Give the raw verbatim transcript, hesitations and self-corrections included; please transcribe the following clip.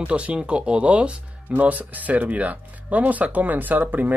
cinco o dos nos servirá. Vamos a comenzar primero.